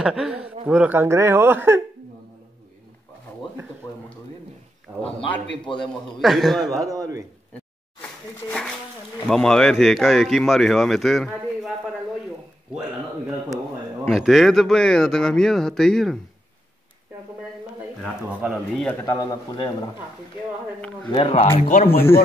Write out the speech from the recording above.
Puro cangrejo. No, no lo subimos. A vos sí te podemos subir, mira. A Marvin podemos subir. Marvin. Vamos a ver si se cae aquí Mario se va a meter. Marvin va para el hoyo. Metete pues, no tengas miedo, déjate ir. Se va a comer animal ahí. Espera, tú vas a la orilla, ¿qué tal la culebra? Ah, ¿qué vas a hacer? Guerra, el corvo, el corvo.